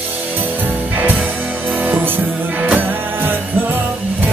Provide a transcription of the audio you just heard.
Who should I come?